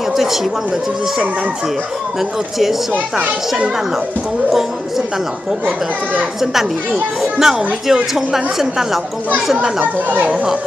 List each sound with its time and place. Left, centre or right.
4.5 s a sound: centre
6.4 s speech: centre
10.0 s speech: right